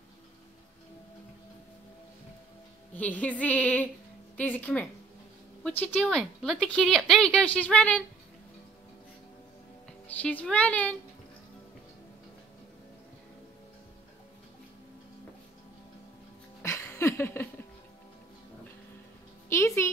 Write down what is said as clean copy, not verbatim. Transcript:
Easy. Daisy, come here. What you doing? Let the kitty up. There you go. She's running. She's running. Easy.